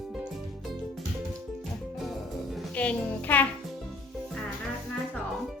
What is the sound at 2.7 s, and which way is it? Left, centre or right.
Speech, centre.